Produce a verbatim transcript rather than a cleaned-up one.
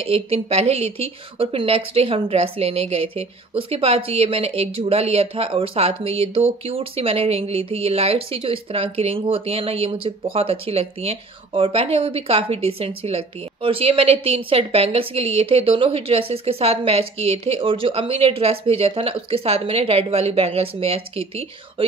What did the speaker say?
एक दिन पहले ली थी और फिर नेक्स्ट डे हम ड्रेस लेने गए थे। उसके बाद ये मैंने एक जूड़ा लिया था और साथ में ये दो क्यूट सी मैंने रिंग ली थी। ये लाइट सी जो इस तरह की रिंग होती है ना, ये मुझे बहुत अच्छी लगती हैं और पहने हुए भी काफ़ी डिसेंट सी लगती हैं। और ये मैंने तीन सेट बैंगल्स के लिए थे, दोनों ही ड्रेसेस के साथ मैच किए थे। और जो अम्मी ने ड्रेस भेजा था ना, उसके साथ मैंने रेड वाली बैंगल्स मैच की थी। और।